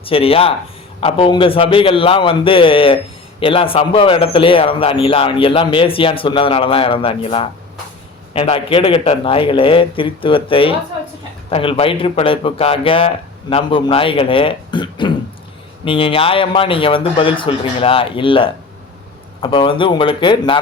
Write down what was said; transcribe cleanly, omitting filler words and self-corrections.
சரியா? அப்போ உங்கள் சபைகள்லாம் வந்து எல்லாம் சம்பவ இடத்துலையே இறந்தானீங்களா? அவங்க எல்லாம் மேசியான்னு சொன்னதுனால தான் இறந்தானீங்களா? ஏண்டா கேடுகட்ட நாய்களே, திருத்துவத்தை தங்கள் வயிற்று பிழைப்புக்காக நம்பும் நாய்களே, நீங்கள் நியாயமாக நீங்கள் வந்து பதில் சொல்கிறீங்களா? இல்லை. அப்போ வந்து உங்களுக்கு.